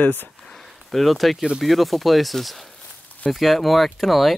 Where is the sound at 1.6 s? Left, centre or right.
Centre.